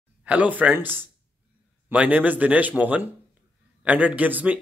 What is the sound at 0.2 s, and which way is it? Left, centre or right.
Speech, right.